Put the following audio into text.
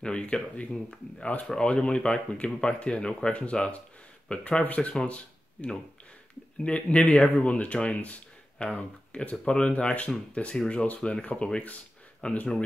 You know, you can ask for all your money back. We give it back to you, no questions asked. But try for 6 months. You know, nearly everyone that joins, if they put it into action, they see results within a couple of weeks, and there's no